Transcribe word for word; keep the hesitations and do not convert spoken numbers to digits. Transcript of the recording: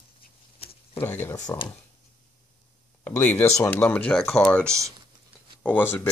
Where did I get it from? I believe this one, Lumberjack Cards. Or was it?